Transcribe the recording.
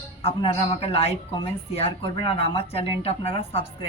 আপনারা আমাকে like, comment, share করবেন আর আমার চ্যানেলটা আপনারা সাবস্ক্রাইব।